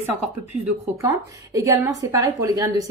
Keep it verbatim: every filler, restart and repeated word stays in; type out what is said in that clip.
Encore peu plus de croquant. Également, c'est pareil pour les graines de